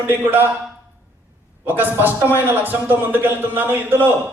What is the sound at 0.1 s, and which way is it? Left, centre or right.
Speech, right.